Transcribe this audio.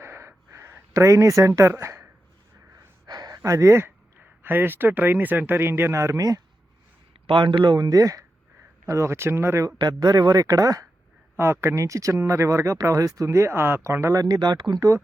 Trainee centre, అది highest training centre Indian army పాండులో ఉంది. అది ఒక చిన్న పెద్ద రివర్ ఇక్కడ, అక్కడి నుంచి చిన్న రివర్గా ప్రవహిస్తుంది. ఆ కొండలన్నీ దాటుకుంటూ.